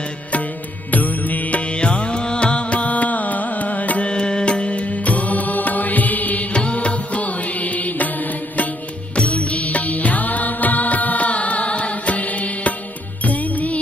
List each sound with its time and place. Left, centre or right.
0.9 s music: left
4.0 s mantra: left
6.5 s music: left